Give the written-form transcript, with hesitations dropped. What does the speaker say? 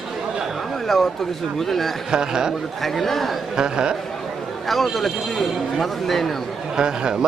আমরা অত কিছু বুঝি না। হ্যাঁ। মধ্যে থাকে না। হ্যাঁ হ্যাঁ। এখন তো কিছু মাথাতে নেই না আমরা। হ্যাঁ হ্যাঁ।